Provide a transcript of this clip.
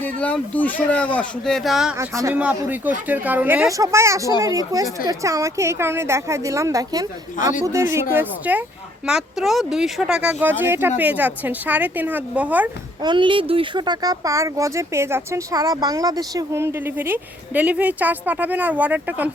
দিয়ে দিলাম 200 টাকা গজ। শুধু এটা শামিমা আপু রিকোয়েস্টের কারণে। এটা সবাই আসলে রিকোয়েস্ট করছে আমাকে, এই কারণে দেখাই দিলাম। দেখেন, আপুদের রিকোয়েস্টে মাত্র 200 টাকা গজে এটা পেয়ে যাচ্ছেন। 3.5 হাত বহর, অনলি 200 টাকা পার গজে পেয়ে যাচ্ছেন। সারা বাংলাদেশে home delivery. Delivery charge পাঠাবেন আর অর্ডারটা।